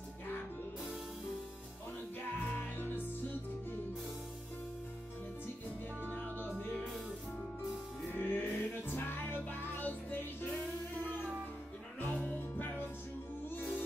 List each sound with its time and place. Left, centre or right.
2.4 s music: left
6.0 s music: left
8.1 s music: left
12.4 s music: left